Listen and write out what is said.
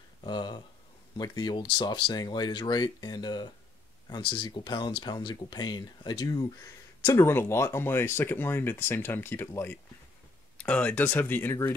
Like the old soft saying, light is right, and ounces equal pounds, pounds equal pain. I do tend to run a lot on my second line, but at the same time keep it light. It does have the integrated